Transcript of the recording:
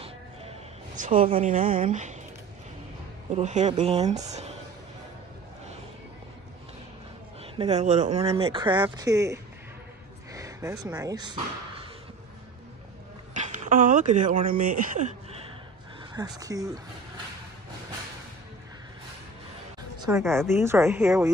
$12.99. Little hair bands. They got a little ornament craft kit. That's nice. Oh, look at that ornament. That's cute. So I got these right here where you